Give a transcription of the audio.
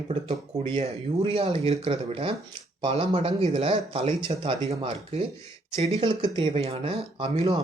பயன்படுத்தக்கூடிய யூரியாவில் இருக்கிறத விட பல மடங்கு இதில் தழைச்சத்து அதிகமாக இருக்குது. செடிகளுக்கு தேவையான அமினோ